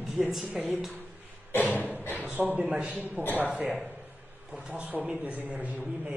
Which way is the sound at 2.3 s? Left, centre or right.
Right.